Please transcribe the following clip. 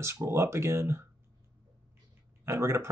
Scroll up again, and we're going to